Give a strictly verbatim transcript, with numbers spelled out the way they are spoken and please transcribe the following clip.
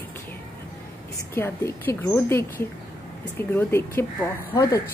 देखिए इसकी आप देखिए ग्रोथ देखिए, इसकी ग्रोथ देखिए बहुत अच्छी।